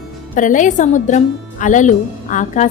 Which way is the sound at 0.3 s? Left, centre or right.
Left.